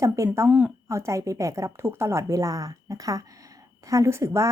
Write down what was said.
จำเป็นต้องเอาใจไปแบกรับทุกข์ตลอดเวลานะคะ ถ้ารู้สึกว่า